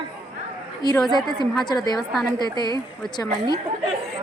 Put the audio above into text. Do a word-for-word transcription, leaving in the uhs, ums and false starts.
ఈ రోజైతే సింహాచల దేవస్థానంకి అయితే వచ్చామండి.